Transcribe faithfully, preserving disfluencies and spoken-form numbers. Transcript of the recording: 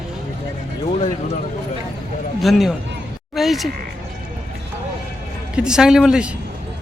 एवढं. धन्यवाद. यायचे किती सांगली म्हणले?